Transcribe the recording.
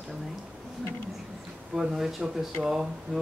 Também. Boa noite ao pessoal do